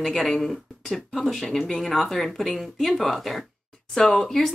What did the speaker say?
Into getting to publishing and being an author and putting the info out there. So here's